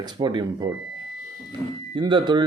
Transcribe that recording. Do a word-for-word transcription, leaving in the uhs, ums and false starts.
Export import. இந்த தொழில்.